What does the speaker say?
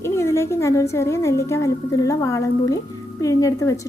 ഇനി ഇതിലേക്ക് ഞാനൊരു ചെറിയ നെല്ലിക്ക വലുപ്പത്തിലുള്ള വാളൻപുളി പിഴിഞ്ഞെടുത്ത് വെച്ചിട്ടുണ്ട്.